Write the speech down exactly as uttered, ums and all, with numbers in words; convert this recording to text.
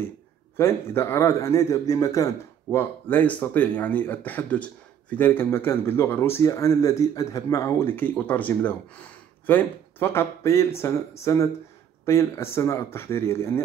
فاهم؟ إذا أراد أن يذهب لمكان ولا يستطيع يعني التحدث في ذلك المكان باللغة الروسية، أنا الذي أذهب معه لكي أترجم له، فاهم؟ فقط طيل سنة، سنة طيل السنة التحضيرية، لأني.